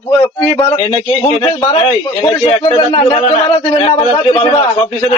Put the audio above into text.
কি ভাড়া ফুলফিল ভাড়া পরিশোধ করবেন না, ন্যায্য ভাড়া দিবেন না, আবার যাত্রী ভাড়া। সব।